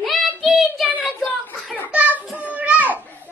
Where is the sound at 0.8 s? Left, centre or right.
Right.